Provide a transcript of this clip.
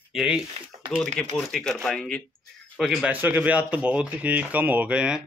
यही दूध की पूर्ति कर पाएंगी, क्योंकि भैंसों के ब्यात तो बहुत ही कम हो गए हैं।